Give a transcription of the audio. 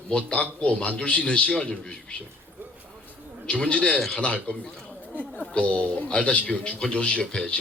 뭐 닦고 만들 수 있는 시간을 좀 주십시오. 주문진에 하나 할 겁니다. 또 알다시피 주권조수협회.